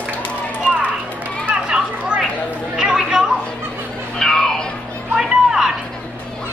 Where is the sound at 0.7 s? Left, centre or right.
Right.